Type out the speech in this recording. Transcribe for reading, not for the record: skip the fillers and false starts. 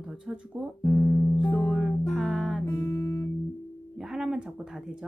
더 쳐주고 솔, 파, 미. 하나만 잡고 다 되죠.